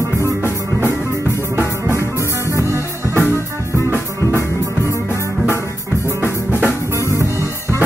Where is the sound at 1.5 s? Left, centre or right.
Right.